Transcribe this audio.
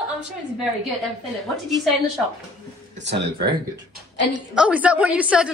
I'm sure it's very good. And Philip, what did you say in the shop? It sounded very good. And oh, is that what you said?